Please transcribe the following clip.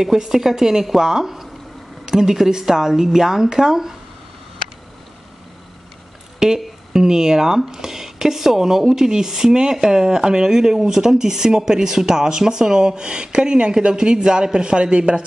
E queste catene qua di cristalli, bianca e nera, che sono utilissime, almeno io le uso tantissimo per il soutache, ma sono carine anche da utilizzare per fare dei